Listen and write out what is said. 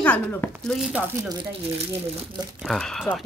खा लो, लो लो, ये टॉफी लो बेटा, ये ले लो, लो।